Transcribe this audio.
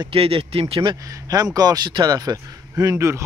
Qeyd etdiyim kimi, həm qarşı tərəfi hündür.